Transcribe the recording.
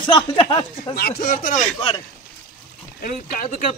ମାଛ ଧରତ ନା ଭାଇ କୁଆଡେ?